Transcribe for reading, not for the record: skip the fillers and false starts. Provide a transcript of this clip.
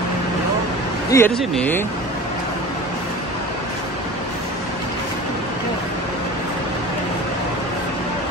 Iya, di sini.